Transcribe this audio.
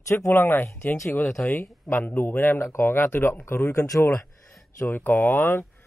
Chiếc vô lăng này thì anh chị có thể thấy bản đủ bên em đã có ga tự động cruise control này, rồi có.